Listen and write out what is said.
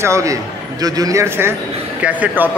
चाहोगी जो जूनियर्स हैं कैसे टॉपर?